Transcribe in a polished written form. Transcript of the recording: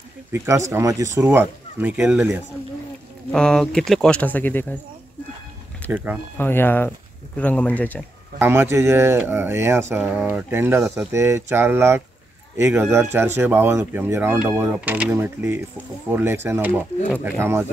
विकास कामाची सुरवात आमी केल्लेली आसा. कितले कॉस्ट आसा कितें काय? केका? ह्या रंगमंचाचे कामाचे जे हें आसा, टेंडर आसा, ते 4,01,452 रुपया, म्हणजे round about approximately 4 lakhs and above ह्या कामाचो.